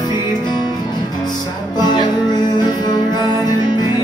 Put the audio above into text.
Feet sat by the river.